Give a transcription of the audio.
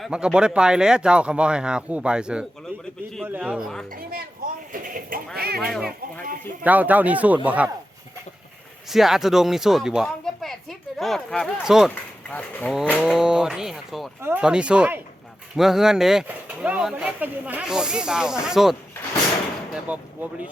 มันก็บ่ได้ไปแล้วเจ้า คำว่าให้หาคู่ไปเถอะ เออ เจ้านี่โสดบ่ครับ เสี่ยอัสดงนี่โสดอยู่บ่ โสดครับ โสด ครับ โอ้ ตอนนี้ฮะโสด ตอนนี้โสด เมือเฮือนเด้ เมือเฮือนก็โสดคือเก่า โสด แต่บ่บริ